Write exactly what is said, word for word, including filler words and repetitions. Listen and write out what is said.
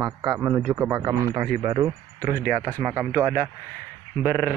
Maka menuju ke makam Tangsi Baru. Terus di atas makam itu ada ber.